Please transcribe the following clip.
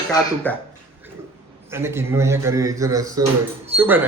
કા તૂટા. અને કિન્નુ અહીંયા કરી રહી છે રસોઈ. શું બનાવે?